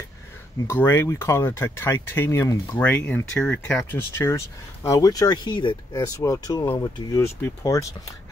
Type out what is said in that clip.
Gray, we call it a titanium gray interior captain's chairs, which are heated as well too, along with the USB ports.